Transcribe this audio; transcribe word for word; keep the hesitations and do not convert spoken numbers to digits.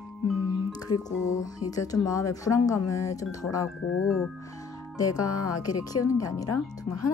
음, 그리고 이제 좀 마음의 불안감을 좀 덜하고 내가 아기를 키우는 게 아니라 정말 하나.